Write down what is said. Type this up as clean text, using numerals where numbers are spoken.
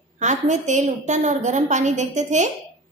हाथ में तेल, उपटन और गर्म पानी देखते थे।